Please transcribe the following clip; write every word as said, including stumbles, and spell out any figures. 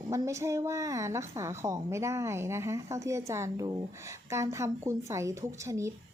มันไม่ใช่ว่ารักษาของไม่ได้นะคะ เท่าที่อาจารย์ดู การทำคุณไสยทุกชนิด